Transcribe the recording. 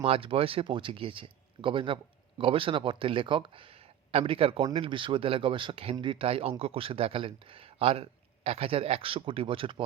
মাঝ বয়সে পৌঁছে গিয়েছে। গবেষণাপত্রের লেখক আমেরিকার কর্নেল বিশ্ববিদ্যালয়ের গবেষক হেনরি টাই অঙ্ক কষে দেখালেন, আর 1100 কোটি বছর পর।